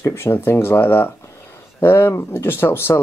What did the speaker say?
Description and things like that. It just helps sell.